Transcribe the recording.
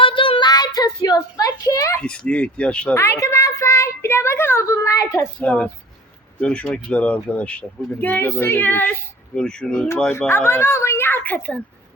Odunlar taşıyoruz. Bakın. Pisliğe ihtiyaçlar var. Arkadaşlar bir de bakın odunlar taşıyoruz. Evet. Görüşmek üzere arkadaşlar. Bugün de böyle Görüşürüz. geçti. Görüşürüz. Bay bay. Abone olun, like atın.